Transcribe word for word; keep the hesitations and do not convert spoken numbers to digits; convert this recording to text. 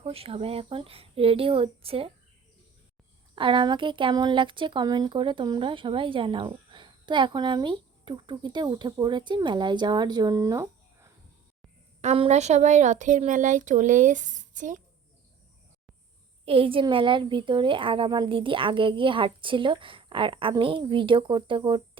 সবাই এখন রেডি হচ্ছে। আর আমাকে কেমন লাগছে কমেন্ট করে তোমরা সবাই জানাও। তো এখন আমি টুকটুকিতে উঠে পড়েছি মেলায় যাওয়ার জন্য। আমরা সবাই রথের মেলায় চলে এসেছি। এই যে মেলার ভিতরে, আর আমার দিদি আগে গিয়ে হাঁটছিল আর আমি ভিডিও করতে করতে।